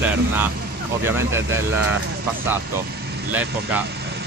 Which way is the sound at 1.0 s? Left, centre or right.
Centre.